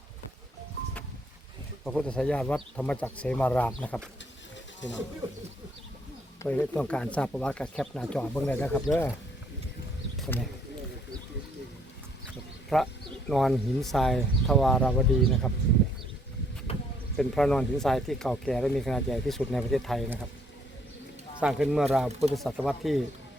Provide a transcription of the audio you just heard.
พระพุทธไสยาสน์วัดธรรมจักรเสมารามนะครับ พี่น้อง เพื่อต้องการทราบประวัติก็แคปหน้าจอเบื้องได้นะครับเด้อ ใช่ไหม พระนอนหินทรายทวาราวดีนะครับ เป็นพระนอนหินทรายที่เก่าแก่และมีขนาดใหญ่ที่สุดในประเทศไทยนะครับ สร้างขึ้นเมื่อราวพุทธศตวรรษที่